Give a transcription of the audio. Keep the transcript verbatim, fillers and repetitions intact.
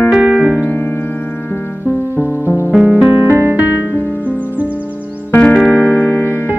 (no speech)